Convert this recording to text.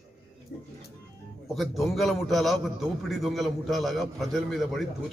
ఒక దొంగల ముఠాలా, ఒక దోపిడీ దొంగల ముఠాలాగా ప్రజల మీద పడి.